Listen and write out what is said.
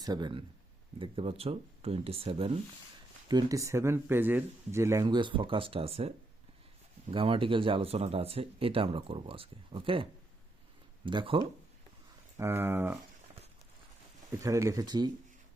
7 দেখতে পাচ্ছ, 27 পেজের যে ল্যাঙ্গুয়েজ ফোকাসটা আছে, গ্রামাটিক্যাল যে আলোচনাটা আছে, এটা আমরা করব আজকে। ওকে, দেখো, এখানে লিখেছি।